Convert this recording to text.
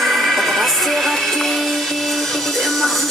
Therapie. Wir machen.